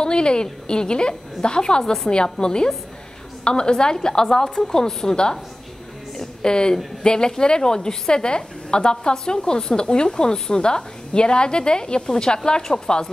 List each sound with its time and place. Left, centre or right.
0.0 s a woman's voice: left
6.1 s a sound: left
7.0 s a woman's voice: left